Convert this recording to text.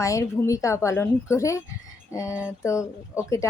মায়ের ভূমিকা পালন করে তো ওকে।